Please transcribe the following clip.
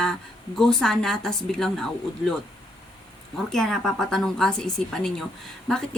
Go sana, tas biglang nauudlot. Or kaya napapatanong ka sa isipan ninyo, bakit